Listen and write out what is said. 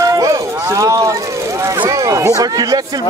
Vous reculez, s'il vous